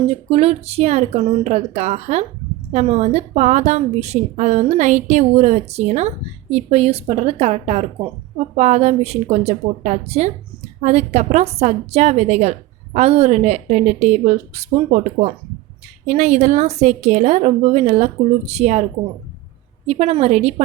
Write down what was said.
கொஞ்சம் குளிர்ச்சியாக இருக்கணுன்றதுக்காக நம்ம வந்து பாதாம் பிஷின் அதை வந்து நைட்டே ஊற வச்சிங்கன்னா இப்போ யூஸ் பண்ணுறது கரெக்டாக இருக்கும். பாதாம் பிஷின் கொஞ்சம் போட்டாச்சு. அதுக்கப்புறம் சப்ஜா விதைகள் அது ஒரு 2 டேபிள் ஸ்பூன் போட்டுக்குவோம். ஏன்னா இதெல்லாம் சேர்க்கையில் ரொம்பவே நல்லா குளிர்ச்சியாக இருக்கும். இப்போ நம்ம ரெடி.